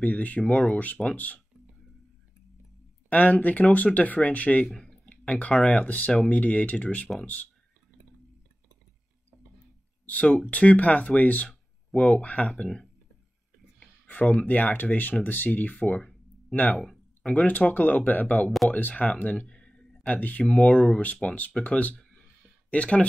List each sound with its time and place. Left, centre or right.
0.0 s speech: left
0.4 s speech: centre
1.1 s speech: left
3.1 s speech: left
4.8 s a sound: left
5.8 s speech: left
10.0 s speech: left
14.0 s a sound: left
14.4 s speech: left
16.7 s speech: centre
17.4 s speech: left; by 19.9 s centre
20.0 s speech: left
21.0 s speech: left